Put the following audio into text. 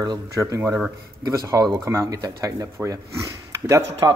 A little dripping, whatever, give us a holler. We'll come out and get that tightened up for you. But that's the top.